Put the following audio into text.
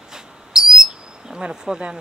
I'm going to pull down the